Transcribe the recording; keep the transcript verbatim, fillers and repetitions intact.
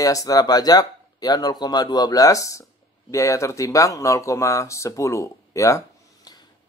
Setelah pajak ya nol koma dua belas, biaya tertimbang nol koma sepuluh ya.